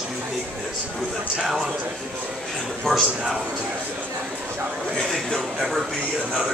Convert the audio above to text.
Uniqueness, with the talent and the personality. Do you think there'll ever be another?